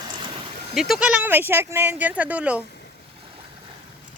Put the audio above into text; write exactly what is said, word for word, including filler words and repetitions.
Dito ka lang, may shark na yan dyan sa dulo.